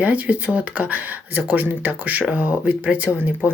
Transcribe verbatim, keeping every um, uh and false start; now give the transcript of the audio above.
п'ять відсотків, за кожний також відпрацьований повний.